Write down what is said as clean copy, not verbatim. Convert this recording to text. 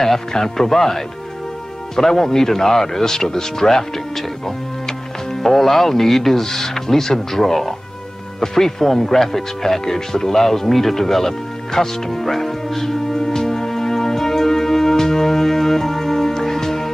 Can't provide. But I won't need an artist or this drafting table. All I'll need is LisaDraw, the free-form graphics package that allows me to develop custom graphics.